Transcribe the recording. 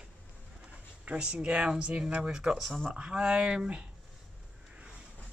Dressing gowns, even though we've got some at home.